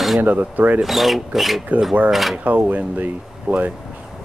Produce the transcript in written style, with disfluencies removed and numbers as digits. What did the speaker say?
End of the threaded bolt, because it could wear a hole in the flex.